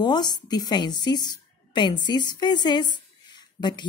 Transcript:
Wash the Pansies' faces. But